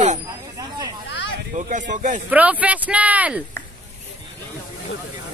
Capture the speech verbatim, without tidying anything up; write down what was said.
Focus focus. Professional.